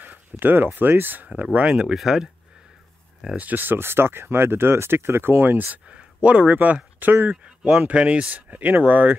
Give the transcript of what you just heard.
The dirt off these, that rain that we've had, has just sort of stuck, made the dirt stick to the coins. What a ripper. 2 1 pennies in a row.